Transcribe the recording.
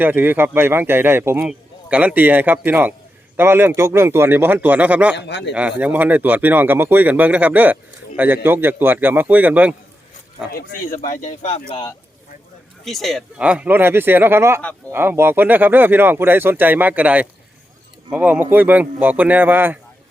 ชื่อถือครับไว้วางใจได้ผมการันตีให้ครับพี่น้อง แต่ว่าเรื่องจกเรื่องตรวจนี่บ่ทันตรวจเนาะครับเนาะ ยังบ่ทันได้ตรวจ ยังบ่ทันได้ตรวจพี่น้องก็มาคุยกันเบิ่งนะครับเด้อถ้าอยากจกอยากตรวจก็มาคุยกันเบิ่ง FC สบายใจฟาร์มก็พิเศษ อ่ะลดให้พิเศษเนาะครับเนาะ ครับผม เอาบอกเพิ่นเด้อครับเด้อพี่น้องผู้ใดสนใจมากก็ได้มาเว้ามาคุยเบิ่งบอกเพิ่นแน่ว่า